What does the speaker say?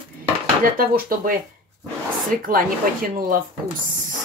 Для того, чтобы свекла не потянула вкус.